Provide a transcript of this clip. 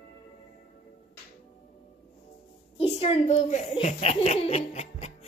Eastern bluebird.